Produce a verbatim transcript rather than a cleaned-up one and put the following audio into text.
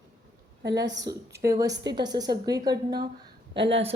याला सु व्यवस्थित असं सगळीकडनं याला असं.